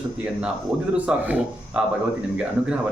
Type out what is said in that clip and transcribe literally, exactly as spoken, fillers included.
ಸಪ್ತಶತಿಯನ್ನ ಓದಿದರೂ ಸಾಕು, ಆ ಭಗವತಿ ನಿಮಗೆ ಅನುಗ್ರಹವನ್ನು.